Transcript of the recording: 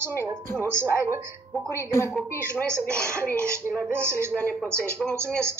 Mulțumesc, nu, să aibă bucurii de la copii și noi să avem bucurii și de la dânsele și de la nepoței. Și vă mulțumesc.